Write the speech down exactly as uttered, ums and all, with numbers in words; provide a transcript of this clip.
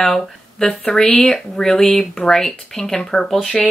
The three really bright pink and purple shades.